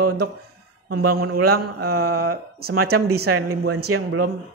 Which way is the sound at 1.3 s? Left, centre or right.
Right.